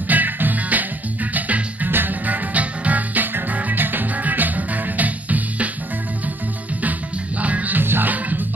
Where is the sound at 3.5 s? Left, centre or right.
Right.